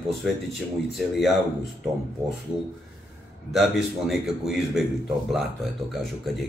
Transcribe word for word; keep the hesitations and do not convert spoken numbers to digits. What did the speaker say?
Posvetit ćemo i celi avgust tom poslu, da bismo nekako izbegli to blato, eto kažu kad je.